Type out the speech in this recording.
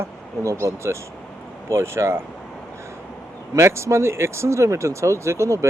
49 পয়সা। Max money exchange remittance house যে কোনো।